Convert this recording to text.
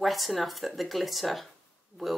Wet enough that the glitter will